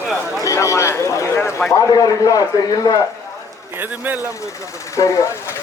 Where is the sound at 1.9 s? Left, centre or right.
Left.